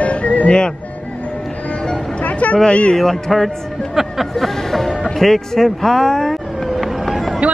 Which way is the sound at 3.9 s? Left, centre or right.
Centre.